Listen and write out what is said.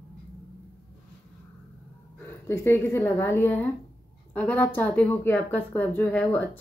तो इस तरीके से लगा लिया है। अगर आप चाहते हो कि आपका स्क्रब जो है वो अच्छा